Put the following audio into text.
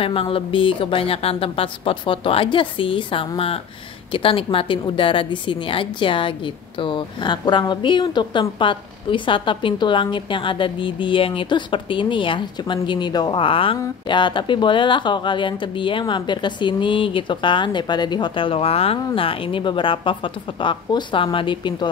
Memang lebih kebanyakan tempat spot foto aja sih, sama kita nikmatin udara di sini aja gitu. Nah, kurang lebih untuk tempat wisata Pintu Langit yang ada di Dieng itu seperti ini ya, cuman gini doang ya. Tapi bolehlah kalau kalian ke Dieng mampir ke sini gitu kan, daripada di hotel doang. Nah, ini beberapa foto-foto aku selama di Pintu